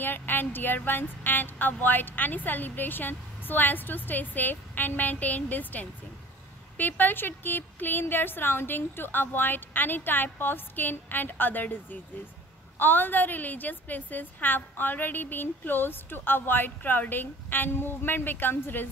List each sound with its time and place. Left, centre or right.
0.0 s a woman's voice: left